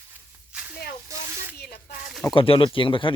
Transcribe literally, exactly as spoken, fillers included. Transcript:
แล้วก่อนพอดีละป้า เอาก่อนเดี๋ยวรถเก๋งไปเข้า